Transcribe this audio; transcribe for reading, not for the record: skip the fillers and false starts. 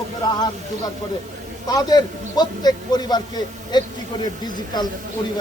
আহার জোগাড় করে, তাদের প্রত্যেক পরিবারকে একটি করে ডিজিটাল পরিবার।